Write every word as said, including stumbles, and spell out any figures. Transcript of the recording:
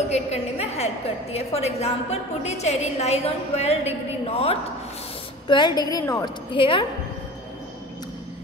Locate करने में help करती है। For example, Puducherry lies on twelve degree north, twelve degree north here.